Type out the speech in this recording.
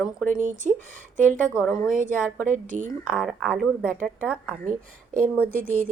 করে নিয়েছি। তেলটা গরম হয়ে যাওয়ার পরে ডিম আর আলুর ব্যাটারটা আমি এর মধ্যে দিয়ে।